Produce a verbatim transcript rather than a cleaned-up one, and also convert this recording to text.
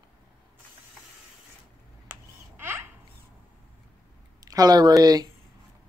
Hello, Rosie.